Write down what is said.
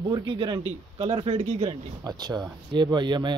बुर की guarantee, colour fade की गारंटी। अच्छा, ये भाई हमें।